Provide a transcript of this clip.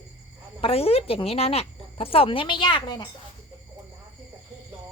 ปรื๊ดอย่างนี้นะเนี่ยผสมเนี่ยไม่ยากเลยเนี่ย